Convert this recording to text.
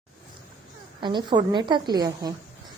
आणि फोडणी टाकली आहे.